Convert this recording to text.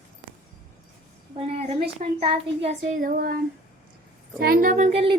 પણ રમેશ પણ તૈયાર થઈ ગયા છે જવા. સાઈન પણ કરી.